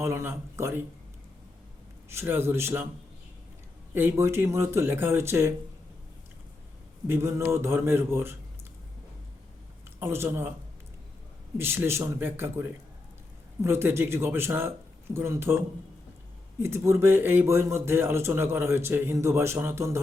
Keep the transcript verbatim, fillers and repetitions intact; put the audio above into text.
মাওলানা কারি সিরাজুল ইসলাম। এই বইটি মূলত লেখা হয়েছে বিভিন্ন ধর্মের উপর আলোচনা, বিশ্লেষণ, ব্যাখ্যা করে। মূলত এটি একটি গবেষণা গ্রন্থ। ইতিপূর্বে এই বইয়ের মধ্যে আলোচনা করা হয়েছে হিন্দু বা সনাতন।